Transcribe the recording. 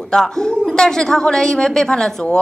的，但是他后来因为背叛了主。